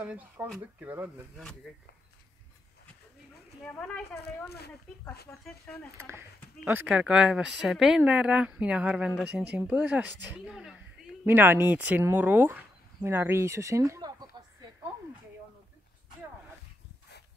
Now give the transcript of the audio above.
On ilmselt kolm tükki veel on ja siis ongi kõik. Ja vanaisal ei olnud need pikad, vaat see õnnestus. Oskar kaevas peenra ära, mina harvendasin siin põõsast. Mina niitsin muru, mina riisusin.